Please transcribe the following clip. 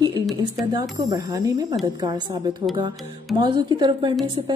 इल्मी इस्तेदाद को बढ़ाने में मददगार साबित होगा। मौजू की तरफ बढ़ने से पहले।